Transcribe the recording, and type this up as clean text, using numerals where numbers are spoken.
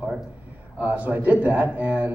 Part. So I did that, and.